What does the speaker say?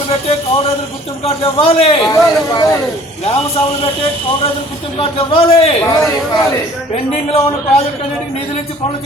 పెట్టి కౌలు రైతులు గుర్తింపు కార్డులు ఇవ్వాలి. గ్రామ సభలు పెట్టి కౌలు రైతులు గుర్తింపు కార్డులు ఇవ్వాలి. పెండింగ్ లో ఉన్న ప్రాజెక్ట్ అన్నిటికీ నిధులు ఇచ్చి పనులు.